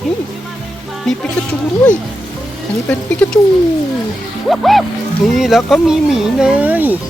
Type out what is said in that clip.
นี่ มีปิกาจูด้วย อันนี้เป็นปิกาจู นี่แล้วก็มีหมีเนย